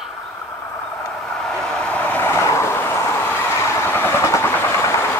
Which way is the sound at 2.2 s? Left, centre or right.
Left.